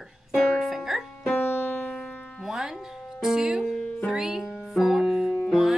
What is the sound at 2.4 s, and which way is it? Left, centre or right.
A woman's voice, centre.